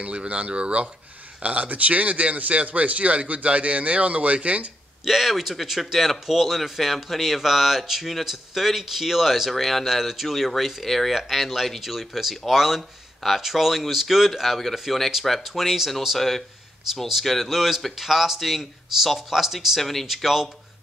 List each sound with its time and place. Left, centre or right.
0.0 s speech: right
1.4 s speech: right
5.0 s speech: centre
9.8 s speech: centre
15.5 s speech: centre
16.2 s speech: centre
17.5 s speech: centre
19.8 s speech: centre